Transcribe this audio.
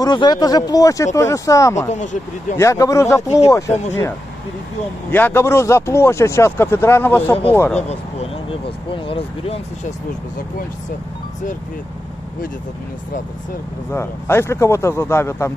Говорю, за эту же площадь то же самое. Потом уже перейдем. Я говорю за площадь, нет. Перейдем. Я говорю за площадь сейчас кафедрального собора. Я вас понял, я вас понял. Разберемся, сейчас служба закончится, в церкви выйдет администратор церкви. Да. А если кого-то задавят там?